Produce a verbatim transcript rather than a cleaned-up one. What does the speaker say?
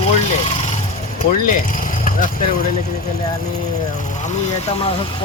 ओडले फोडले, रस्त्यार उडयले, कितें केलें आनी आमी येता म्हणून असो.